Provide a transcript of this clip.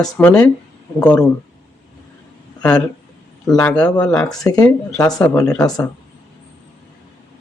মানে গরম, আর লাগা বা লাগছেকে রাসা বলে, রাসা।